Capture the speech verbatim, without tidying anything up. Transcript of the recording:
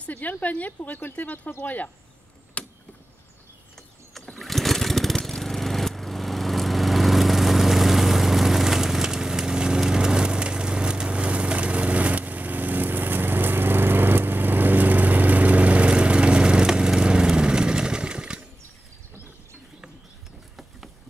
C'est bien le panier pour récolter votre broyat.